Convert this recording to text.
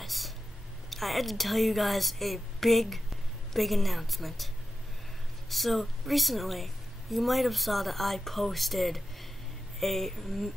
I had to tell you guys a big, big announcement. So recently, you might have saw that I posted a